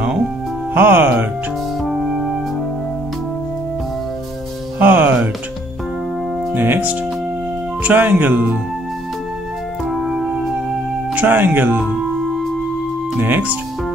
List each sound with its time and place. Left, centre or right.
0.7 s speech: right
1.9 s music: centre
4.7 s music: right
6.5 s speech: right
9.8 s music: centre
11.1 s speech: right
13.2 s speech: right